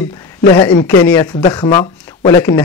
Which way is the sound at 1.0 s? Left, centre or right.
Centre.